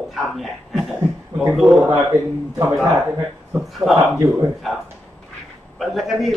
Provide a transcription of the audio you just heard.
ทำไง มันถึงพูดออกมาเป็นธรรมชาติใช่ไหมทำอยู่ ครับ แล้วก็นี่